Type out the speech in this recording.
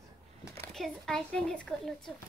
Because I think it's got lots of